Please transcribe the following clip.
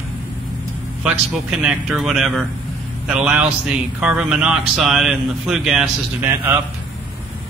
Flexible connector, whatever, that allows the carbon monoxide and the flue gases to vent up.